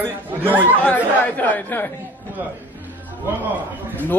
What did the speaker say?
No, Alright. Hold on. One more. No.